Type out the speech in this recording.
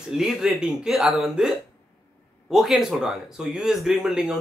Lead ரேட்டிங்க்கு அதை வந்து ஓகேன்னு சொல்றாங்க. So US green building.